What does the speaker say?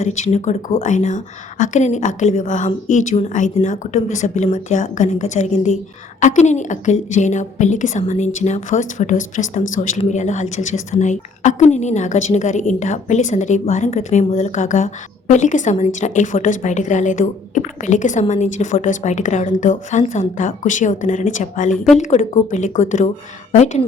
చిన్న కొడుకు అయిన అక్కినేని అఖిల్ వివాహం ఈ జూన్ 5న కుటుంబ సభ్యుల మధ్య ఘనంగా జరిగింది. అక్కినేని అఖిల్ జైనబ్ పెళ్లికి సంబంధించిన ఫస్ట్ ఫొటోస్ ప్రస్తుతం సోషల్ మీడియాలో హల్చల్ చేస్తున్నాయి. అక్కినేని నాగార్జున గారి ఇంట పెళ్లి సందడి వారం క్రితమే మొదలు కాగా పెళ్లికి సంబంధించిన ఏ ఫొటోస్ బయటకు రాలేదు. ఇప్పుడు పెళ్లికి సంబంధించిన ఫొటోస్ బయటకు రావడంతో ఫ్యాన్స్ అంతా ఖుషి అవుతున్నారని చెప్పాలి. పెళ్లి కొడుకు పెళ్లి కూతురు వైట్ అండ్